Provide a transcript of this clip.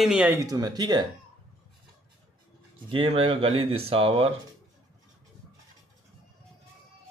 नहीं आएगी तुम्हें, ठीक है। गेम रहेगा गली दिसावर।